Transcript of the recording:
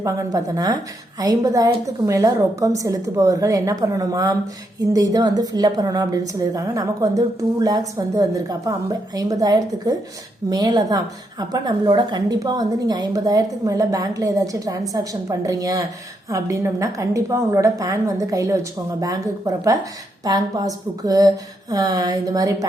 பார்த்தோன்னா 50,000க்கு மேலே ரொக்கம் செலுத்துபவர்கள் என்ன பண்ணணுமா, இந்த இதை வந்து ஃபில்லப் பண்ணணும் அப்படின்னு சொல்லியிருக்காங்க. நமக்கு வந்து 2 lakhs வந்து வந்திருக்கு. அப்போ 50,000க்கு மேலே தான். அப்போ நம்மளோட கண்டிப்பாக வந்து நீங்கள் 50,000க்கு மேலே பேங்க்கில் ஏதாச்சும் டிரான்சாக்ஷன் பண்ணுறீங்க அப்படின்னம்னா கண்டிப்பாக உங்களோட பேன் வந்து கையில் வச்சுக்கோங்க. பேங்க்குக்கு போகிறப்ப பேங்க் பாஸ்புக்கு, இந்த மாதிரி.